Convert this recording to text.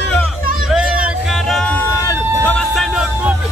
Ei, caralho! Tava saindo.